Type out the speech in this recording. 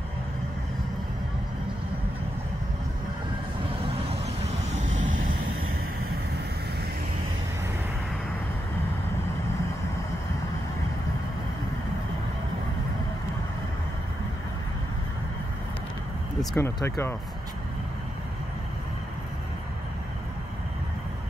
It's going to take off.